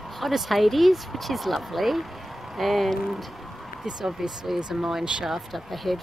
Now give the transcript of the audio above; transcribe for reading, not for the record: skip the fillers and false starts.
Hot as Hades, which is lovely. And this obviously is a mine shaft up ahead.